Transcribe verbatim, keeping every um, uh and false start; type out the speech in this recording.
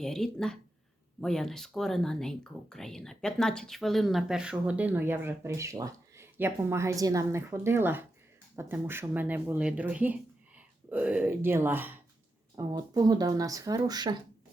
Рідна, моя нескорена ненька Україна. п'ятнадцять хвилин на першу годину я вже прийшла. Я по магазинам не ходила, тому що в мене були другі е, діла. От, погода у нас хороша.